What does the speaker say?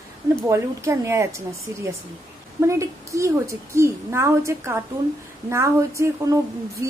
মানে বলিউডকে আর নেওয়া যাচ্ছে না সিরিয়াসলি। মানে এটা কি হয়েছে কি না হয়েছে কার্টুন, না হয়েছে কোনো।